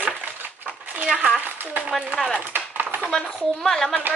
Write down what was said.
นี่นะคะ คือมันแบบ คือมันคุ้มอะแล้วมันก็